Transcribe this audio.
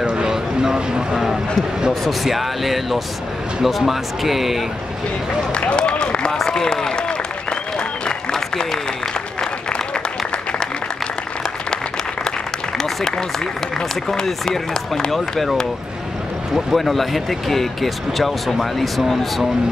Pero los sociales, los más que no sé cómo decir en español, pero bueno, la gente que escucha Somali son.